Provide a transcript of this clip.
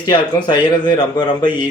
டேஸ்டியாக இருக்கும். செய்கிறது ரொம்ப ரொம்ப.